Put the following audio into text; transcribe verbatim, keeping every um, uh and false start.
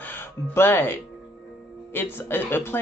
But it's it, it plays.